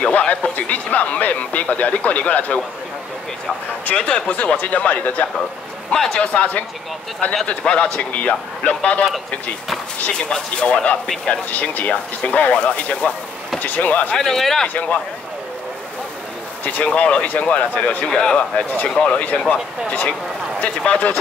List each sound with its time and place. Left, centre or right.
0.0 s speech: left
3.8 s speech: left
8.1 s speech: left
10.1 s speech: left
14.1 s speech: centre
14.7 s speech: left
16.6 s speech: left